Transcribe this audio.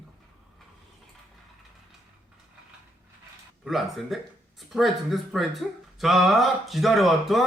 별로 안 센데? 스프라이트인데 스프라이트? 자, 기다려왔던.